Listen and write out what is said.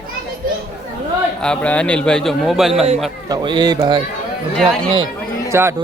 આપણે અનિલભાઈ જો મોબાઈલમાં જ મારતા હોય. એ ભાઈ, મજાક નહીં, ચા.